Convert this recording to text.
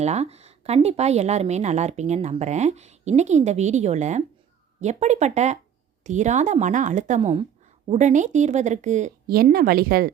கண்டிப்பாக எல்லாருமே நல்லா இருப்பீங்கன்னு நம்புகிறேன். இன்றைக்கி இந்த வீடியோவில் எப்படிப்பட்ட தீராத மன அழுத்தமும் உடனே தீர்வதற்கு என்ன வழிகள்?